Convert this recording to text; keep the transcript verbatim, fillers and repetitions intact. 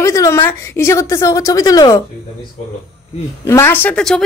ছবি তুলো, মা ইসে করতেছে, ও ছবি তুলো, মার সাথে ছবি।